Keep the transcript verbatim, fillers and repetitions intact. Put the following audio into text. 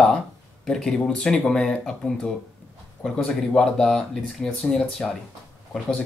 Perché rivoluzioni come appunto qualcosa che riguarda le discriminazioni razziali, qualcosa